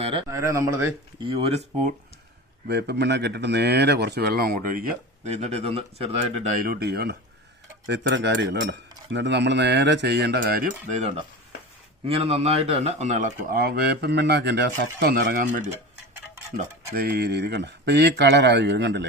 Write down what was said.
നേരെ നേരെ നമ്മളത് ഈ ഒരു സ്പൂൺ വേപ്പിൻ പിണ്ണാക്ക് ഇട്ടിട്ട് നേരെ കുറച്ച് വെള്ളം അങ്ങോട്ട് ഒഴിക്കുക. എന്നിട്ട് ഇതൊന്ന് ചെറുതായിട്ട് ഡൈല്യൂട്ട് ചെയ്യുക കണ്ടോ. ഇത്തരം കാര്യങ്ങൾ കണ്ടോ. എന്നിട്ട് നമ്മൾ നേരെ ചെയ്യേണ്ട കാര്യം ഇതുണ്ടോ, ഇങ്ങനെ നന്നായിട്ട് തന്നെ ഒന്ന് ഇളക്കുക. ആ വേപ്പിൻ പിണ്ണാക്കിന്റെ ആ സത്തം ഒന്ന് ഇറങ്ങാൻ വേണ്ടി ഉണ്ടോ, ഈ രീതി കണ്ടോ. അപ്പോൾ ഈ കളറായി വരും കണ്ടില്ലേ.